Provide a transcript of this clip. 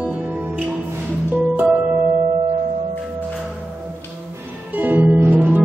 (no speech)